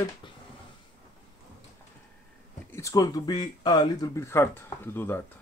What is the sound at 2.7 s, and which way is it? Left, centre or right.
Speech, centre.